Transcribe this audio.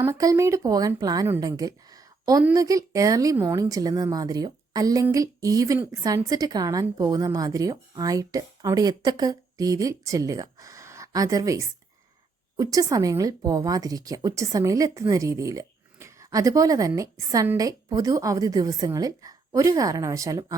രാമക്കൽമേട് പോകാൻ പ്ലാൻ ഉണ്ടെങ്കിൽ ഒന്നുകിൽ ഏർലി മോർണിംഗ് ചെല്ലുന്നത് മാതിരിയോ അല്ലെങ്കിൽ ഈവനിങ് സൺസെറ്റ് കാണാൻ പോകുന്ന മാതിരിയോ ആയിട്ട് അവിടെ എത്തക്ക രീതിയിൽ ചെല്ലുക. അതർവൈസ് ഉച്ച സമയങ്ങളിൽ പോവാതിരിക്കുക, ഉച്ച സമയത്തിൽ എത്തുന്ന രീതിയിൽ. അതുപോലെ തന്നെ സൺഡേ പൊതു അവധി ദിവസങ്ങളിൽ ഒരു കാരണവശാലും.